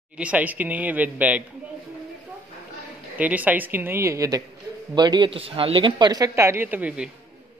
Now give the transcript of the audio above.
तेरी साइज की नहीं है विद बैग, तेरी साइज की नहीं है। ये देख, बड़ी है तो हाँ, लेकिन परफेक्ट आ रही है तभी भी।